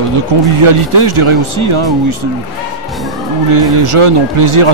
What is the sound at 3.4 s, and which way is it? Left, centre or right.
Speech, right.